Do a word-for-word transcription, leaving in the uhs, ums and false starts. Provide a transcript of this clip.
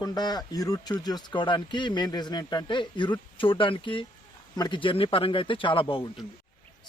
కాకుండా ఈ రూట్ చూస్ చేసుకోవడానికి మెయిన్ రీజన్ ఏంటంటే, ఈ రూట్ చూడడానికి మనకి జర్నీ పరంగా అయితే చాలా బాగుంటుంది.